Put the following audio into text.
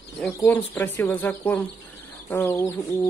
Корм, спросила за корм у